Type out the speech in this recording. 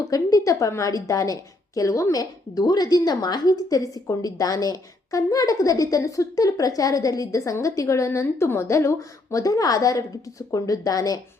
ಖಂಡಿತ ಮಾಡಿದ್ದಾನೆ. ಕೆಲವೊಮ್ಮೆ ದೂರದಿಂದ ಮಾಹಿತಿ ತರಿಸಿಕೊಂಡಿದ್ದಾನೆ. ಕರ್ನಾಟಕದಲ್ಲಿ ತನ್ನ ಸುತ್ತಲೂ ಪ್ರಚಾರದಲ್ಲಿದ್ದ ಸಂಗತಿಗಳನ್ನಂತೂ ಮೊದಲು ಮೊದಲು ಆಧಾರವಾಗಿಟ್ಟುಕೊಂಡಿದ್ದಾನೆ.